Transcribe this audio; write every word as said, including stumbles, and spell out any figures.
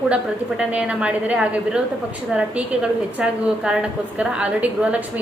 ಕೂಡ ಪ್ರತಿಭಟನೆಯನ್ನ ಮಾಡಿದರೆ, ಹಾಗೆ ವಿರೋಧ ಪಕ್ಷದ ಟೀಕೆಗಳು ಹೆಚ್ಚಾಗುವ ಕಾರಣಕ್ಕೋಸ್ಕರ ಆಲ್ರೆಡಿ ಗೃಹಲಕ್ಷ್ಮಿ.